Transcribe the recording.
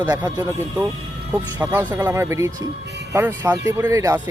দেখার জন্য কিন্তু খুব সকাল সকাল আমরা বেরিয়েছি, কারণ শান্তিপুরের এই রাসে।